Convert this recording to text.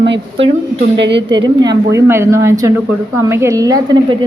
അമ്മ എപ്പോഴും തുണ്ടെഴുതി തരും. ഞാൻ പോയി മരുന്ന് വാങ്ങിച്ചുകൊണ്ട് കൊടുക്കും. അമ്മയ്ക്ക് എല്ലാത്തിനെ പറ്റി.